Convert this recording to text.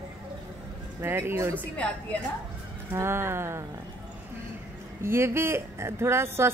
Very good. उसी में आती है ना। हाँ, ये भी थोड़ा स्वस्थ।